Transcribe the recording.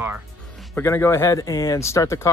We're gonna go ahead and start the car.